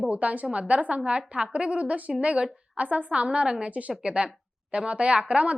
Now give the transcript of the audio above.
बहुतांश मतदारसंघात ठाकरे विरुद्ध शिंदे गट असा सामना रंगण्याची शक्यता आहे. त्यामुळे आता या 11